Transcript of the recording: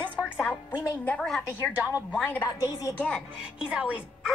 This works out, we may never have to hear Donald whine about Daisy again. He's always.